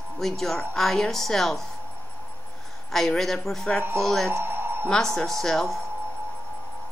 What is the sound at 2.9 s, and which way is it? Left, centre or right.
A woman's voice, centre.